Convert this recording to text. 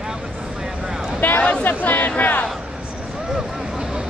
That was the planned route.